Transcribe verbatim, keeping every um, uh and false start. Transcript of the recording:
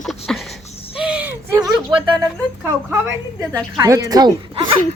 સીપડું પોતાને જ નથી ખાવું, ખાવાય નથી દેતા, ખાય. નથી ખાવું.